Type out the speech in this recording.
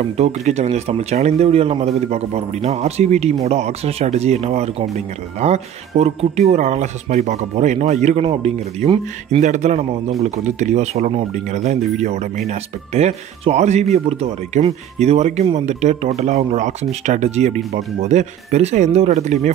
To Cricket Challengers Tamil channel. இந்த வீடியோவில் நம்ம அதை பற்றி பார்க்க போகிறோம் அப்படின்னா, ஆர்சிபி டீமோட ஆக்ஷன் ஸ்ட்ராட்டஜி என்னவாக இருக்கும் அப்படிங்கிறது தான் ஒரு குட்டி ஒரு அனாலிசிஸ் மாதிரி பார்க்க போகிறோம். என்னவா இருக்கணும் அப்படிங்கிறதையும் இந்த இடத்துல நம்ம வந்து உங்களுக்கு வந்து தெளிவாக சொல்லணும் அப்படிங்கிறது தான் இந்த வீடியோவோட main aspect. So ஆர்சிபியை பொறுத்த வரைக்கும் இது வரைக்கும் வந்துட்டு டோட்டலாக அவங்களோட ஆக்ஷன் ஸ்ட்ராட்டஜி அப்படின்னு பார்க்கும்போது பெருசாக எந்த ஒரு இடத்துலையுமே